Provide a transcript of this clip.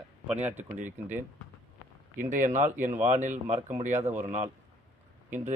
பணியாற்றிக் கொண்டிருக்கின்றேன். இன்றைய நாள் என் வாழ்நாளில் மறக்க முடியாத ஒரு நாள். இன்று.